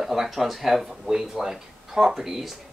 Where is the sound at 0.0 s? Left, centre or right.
Centre.